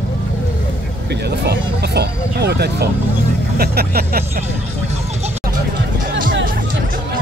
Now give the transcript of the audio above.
Figyelj, a fa, a fa. Volt egy fa.